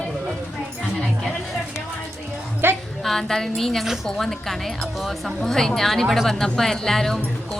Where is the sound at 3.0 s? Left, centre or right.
Centre.